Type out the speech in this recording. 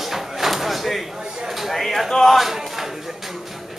Dai, Antonio!